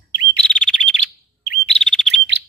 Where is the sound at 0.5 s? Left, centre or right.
Centre.